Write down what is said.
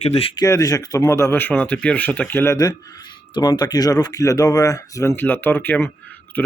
Kiedyś, jak to moda weszła na te pierwsze takie LEDy, to mam takie żarówki LEDowe z wentylatorkiem, które